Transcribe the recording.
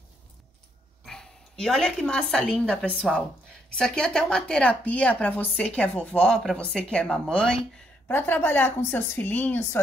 E olha que massa linda, pessoal. Isso aqui é até uma terapia para você que é vovó, para você que é mamãe, para trabalhar com seus filhinhos, suas